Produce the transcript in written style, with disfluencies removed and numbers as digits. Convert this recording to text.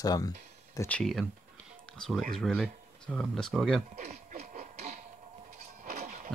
They're cheating. That's all it is really. So let's go again.